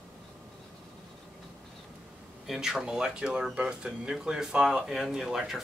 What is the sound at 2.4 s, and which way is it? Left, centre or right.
Speech, centre.